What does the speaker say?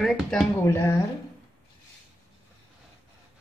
Rectangular.